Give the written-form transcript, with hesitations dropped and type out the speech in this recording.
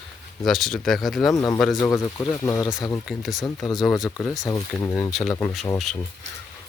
Just একটু দেখা দিলাম। নাম্বারে যোগাযোগ করে আপনারা যারা ছাগল কিনতে চান তারা যোগাযোগ করে ছাগল কিনবেন, ইনশাল্লাহ কোনো সমস্যা নেই।